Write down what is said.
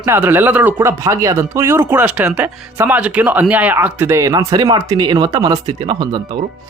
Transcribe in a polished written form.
ಅದರಲ್ಲೆಲ್ಲದರಲ್ಲೂ ಕೂಡ ಭಾಗಿಯಾದಂಥವ್ರು. ಇವರು ಕೂಡ ಅಷ್ಟೇ ಅಂತೆ, ಸಮಾಜಕ್ಕೇನೋ ಅನ್ಯಾಯ ಆಗ್ತಿದೆ, ನಾನು ಸರಿ ಮಾಡ್ತೀನಿ ಎನ್ನುವಂಥ ಮನಸ್ಥಿತಿಯನ್ನು ಹೊಂದಂಥವ್ರು.